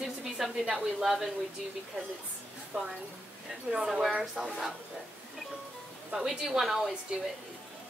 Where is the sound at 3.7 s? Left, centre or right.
Centre.